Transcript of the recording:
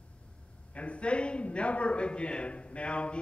And saying never again now